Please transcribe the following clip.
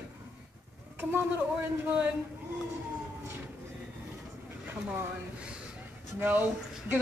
Come on, little orange one. Come on. No.